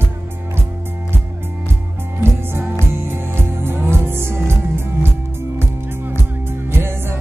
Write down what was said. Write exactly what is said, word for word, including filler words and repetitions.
Nie zabiję nocy, nie.